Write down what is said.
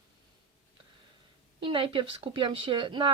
I najpierw skupiam się na